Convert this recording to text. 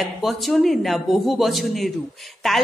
এক বচনের না বহু বচনের রূপ। তাহলে।